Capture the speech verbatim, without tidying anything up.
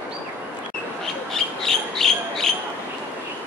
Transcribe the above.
(no speech)